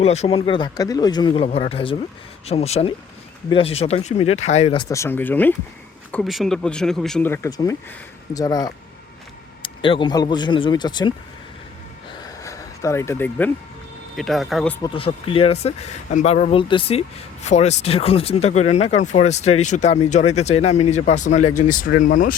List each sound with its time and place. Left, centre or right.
0.0 s speech: left
12.2 s a sound: centre
14.2 s speech: centre
14.8 s speech: centre